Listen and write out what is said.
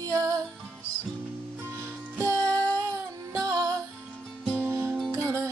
Us. They're not gonna.